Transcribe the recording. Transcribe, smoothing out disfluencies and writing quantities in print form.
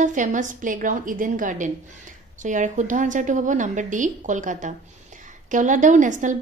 Famous playground Eden Garden? So ইয়াৰ শুদ্ধ আনচাৰটো হ'ব number D, Kolkata. Keoladeo National.